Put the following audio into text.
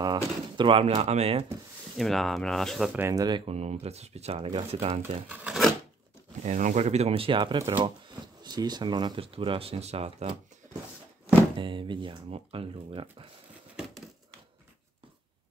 Trovarmela a me e me l'ha lasciata prendere con un prezzo speciale, grazie tante. Non ho ancora capito come si apre, però sì, sembra un'apertura sensata. Vediamo, allora.